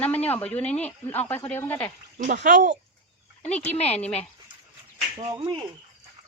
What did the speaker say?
น้ำมันยังบ่อยู่ในนี้ มันออกไปคนเดียวมันก็ได้ มันบ่เข้า อันนี้กี่แม่นี่แม่ สองแม่